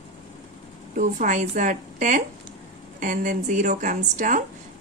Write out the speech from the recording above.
2 5s are 10 and then 0 comes down.